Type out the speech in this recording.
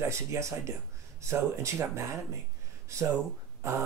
I said, yes, I do. So, and she got mad at me. So.